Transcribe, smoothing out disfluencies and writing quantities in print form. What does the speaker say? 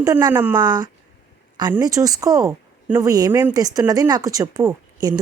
ఉంటున్నానమ్మా. అన్నీ చూసుకో. నువ్వు ఏమేం తెస్తున్నది నాకు చెప్పు.